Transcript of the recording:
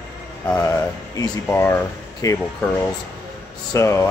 EZ bar cable curls. So.